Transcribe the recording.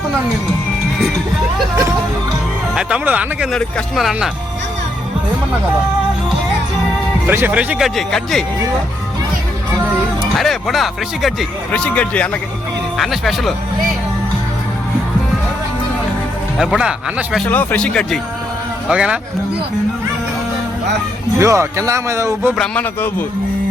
అది తమ్ముడు అన్నకి కస్టమర్ అన్న. ఏమన్నా కదా. Fresh fresh cut చేయి, కట్ చేయి. అరే బుడా, ఫ్రెష్ కట్ చేయి, ఫ్రెష్ కట్ చేయి అన్నకి. అన్న స్పెషల్. అరే బుడా, అన్న special, fresh cut చేయి, ఓకేనా? ఇదిగో కింద మీద ఉప్పు, బ్రహ్మన్న తోపు.